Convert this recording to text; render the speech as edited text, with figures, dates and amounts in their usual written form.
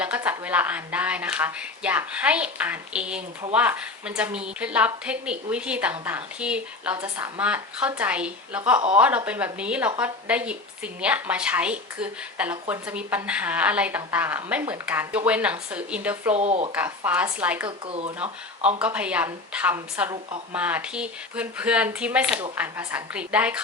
แล้วก็จัดเวลาอ่านได้นะคะอยากให้อ่านเองเพราะว่ามันจะมีเคล็ดลับเทคนิควิธีต่างๆ ที่เราจะสามารถเข้าใจ แล้วก็อ๋อเราเป็นแบบนี้เราก็ได้หยิบสิ่งเนี้ยมาใช้คือแต่ละคนจะมีปัญหาอะไรต่างๆ ไม่เหมือนกัน ยกเว้นหนังสือ In the Flow กับ Fast Like a Girl เนาะอ้อมก็พยายามทำสรุปออกมาที่เพื่อนๆที่ไม่สะดวกอ่านภาษาอังกฤษได้